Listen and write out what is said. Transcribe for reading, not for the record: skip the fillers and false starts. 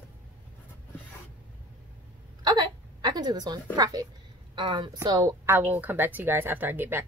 Okay, I can do this one. Profit. So I will come back to you guys after I get back.